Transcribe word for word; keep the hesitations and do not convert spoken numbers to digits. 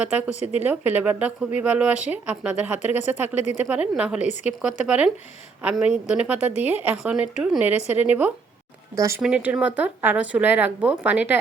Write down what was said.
পাতা কুচি দিলেও ফ্লেভারটা খুবই ভালো আসে। আপনাদের হাতের কাছে থাকলে দিতে পারেন, না হলে স্কিপ করতে পারেন। আমি ধনে পাতা দিয়ে এখন একটু নেড়ে ছেড়ে নেব দশ মিনিটের মতো। আরও চুলায় রাখবো। পানিটা।